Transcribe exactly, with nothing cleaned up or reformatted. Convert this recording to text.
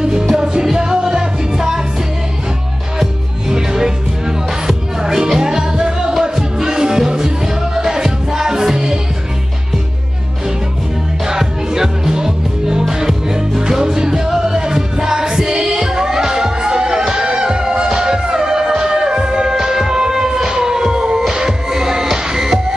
Don't you know that you're toxic? And I love what you do. Don't you know that you're toxic? Don't you know that you're toxic?